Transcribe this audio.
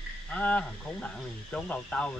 À, thằng khốn nạn này trốn vào tao.